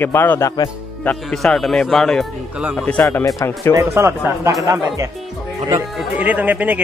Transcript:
Ke bar lo dak pen. Dak pisar tame bar lo yo. Kalang. Pisar tame Phangcho. Koson lo pisar? Dak kedam pen ke. Ilitum ke pini ke.